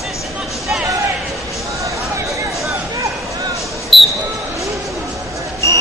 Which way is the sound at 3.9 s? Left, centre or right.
Centre.